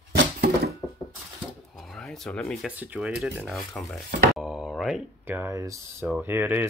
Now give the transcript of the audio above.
Alright, so let me get situated and I'll come back. Alright guys, so here it is.